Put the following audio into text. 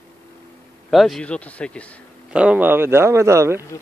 Kaç? 138. Tamam abi, devam et abi.